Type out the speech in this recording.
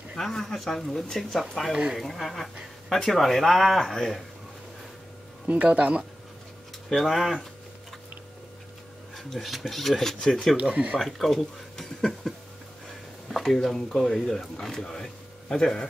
啊！神滿清十大號型啊！啊，跳落嚟啦！唉，唔夠膽啊！跳啦！你跳到唔快高，跳到咁高，你呢度又唔敢跳落嚟，啊跳嚟！